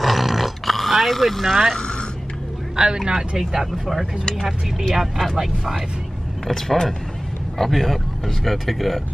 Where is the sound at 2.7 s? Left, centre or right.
Right.